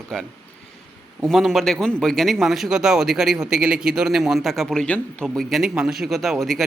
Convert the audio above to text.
দরকার। নম্বর দেখুন, বৈজ্ঞানিক মানসিকতা অধিকারী হতে গেলে কী ধরনের মন থাকা প্রয়োজন? তো বৈজ্ঞানিক মানসিকতা অধিকারী।